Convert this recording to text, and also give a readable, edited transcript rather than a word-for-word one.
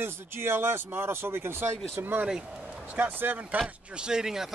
Is the GLS model, so we can save you some money. It's got 7 passenger seating. I